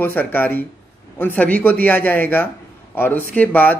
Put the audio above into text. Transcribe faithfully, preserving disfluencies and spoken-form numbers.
हो सरकारी, उन सभी को दिया जाएगा। और उसके बाद।